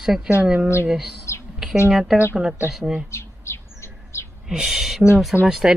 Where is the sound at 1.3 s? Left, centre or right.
Left.